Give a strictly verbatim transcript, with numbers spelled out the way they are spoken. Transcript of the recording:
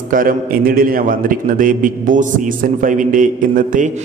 നമസ്കാരം. എന്നിടയിൽ ഞാൻ വന്നിരിക്കുന്നത് big boss season ഫൈവിന്റെ ഇന്നത്തെ